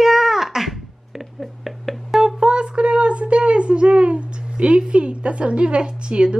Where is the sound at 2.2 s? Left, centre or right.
Right.